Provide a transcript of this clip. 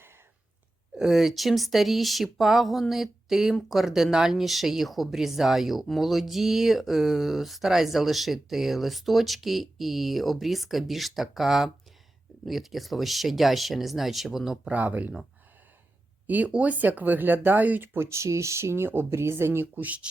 Чим старіші пагони, тим кардинальніше їх обрізаю. Молоді стараюсь залишити листочки, і обрізка більш така, ну, є таке слово щадяще, не знаю, чи воно правильно. І ось як виглядають почищені, обрізані кущі.